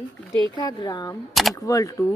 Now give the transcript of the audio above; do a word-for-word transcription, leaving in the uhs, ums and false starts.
Decagram equal to.